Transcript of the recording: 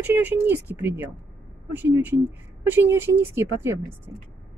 Очень-очень низкий предел. Очень-очень, очень-очень низкие потребности.